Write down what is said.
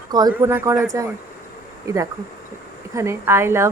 কল্পনা করা যায়? এই দেখো, এখানে I love.